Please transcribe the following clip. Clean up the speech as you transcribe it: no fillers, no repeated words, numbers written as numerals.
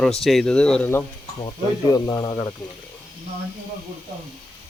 Harvest ചെയ്തത് ഒരെണ്ണം mortality ഒന്നാണ് ആ കിടക്കുന്നത്.